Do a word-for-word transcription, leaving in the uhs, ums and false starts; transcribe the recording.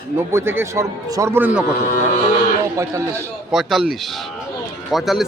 নব্বই থেকে সর্ব- সর্বনিম্ন কত? পঁয়তাল্লিশ। পঁয়তাল্লিশ, পঁয়তাল্লিশ।